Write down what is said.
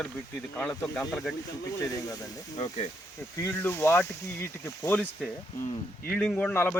Bit ఇది కాళ్ళతో గంతలు కట్టి చూపించేది ఏం కాదండి. ఓకే. ఈ ఫీల్డ్ వాటికి వీటికి పోలిస్తే ఈల్డింగ్ కూడా 40.